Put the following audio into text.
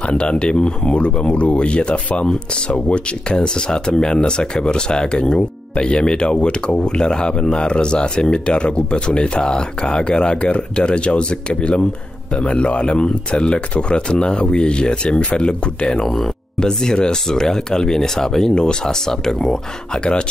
አንዳንዴም ሙሉ በሙሉ እየጠፋ ሰዎች ከእንስሳትም ያነሰ ክብር ሳያገኙ በየሜዳው ወድቀው ለረሃብና እርዛት የሚዳረጉበት ሁኔታ ከሀገር አገር ደረጃው ዝቅ ቢልም በመላው ዓለም ትልቅ ትኩረትና ውይይት የሚፈልግ ጉዳይ ነው። በዚህ ርዕስ ዙሪያ ቀልቤን የሳበኝ ንዑስ ሐሳብ ደግሞ ሀገራችን